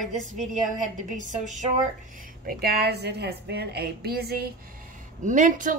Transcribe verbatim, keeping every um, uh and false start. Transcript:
This video had to be so short, but guys, it has been a busy, mental.